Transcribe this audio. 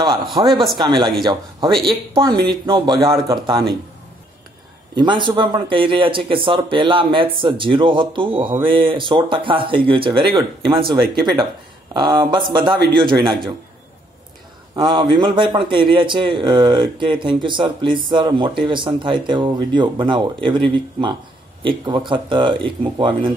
સવાલ. હવે બસ કામે લાગી જાઓ, હવે એક પણ મિનિટનો બગાડ કરતા નહીં. હિમાંશુભાઈ પણ કહી રહ્યા છે કે સર, પહેલા મેથ્સ 0 હતું, હવે 100% થઈ ગયું છે. Very good Himanshubhai, keep it up. બસ બધા વિડીયો જોઈ નાખજો. વિમલભાઈ પણ કહી રહ્યા છે કે thank you sir, please sir, motivation થાય તેવો વિડીયો બનાવો, એવરી વીકમાં એક વખત એક મૂકવા વિનંતી.